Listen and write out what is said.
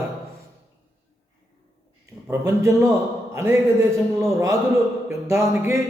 ప్రపంచంలో అనేక దేశంలో రాజులు యుద్ధానికి.